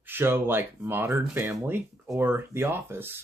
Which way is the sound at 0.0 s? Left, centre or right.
Right.